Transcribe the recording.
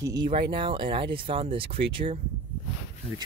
Right now, and I just found this creature.